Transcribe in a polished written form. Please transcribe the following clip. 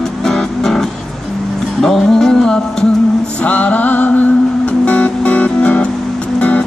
너무 아픈 사랑은.